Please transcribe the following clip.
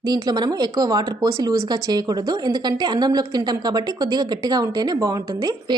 దీంట్లో మనము ఎక్కువ వాటర్ పోసి లూజ్గా చేయకూడదు, ఎందుకంటే అన్నంలోకి తింటాం కాబట్టి కొద్దిగా గట్టిగా ఉంటేనే బాగుంటుంది.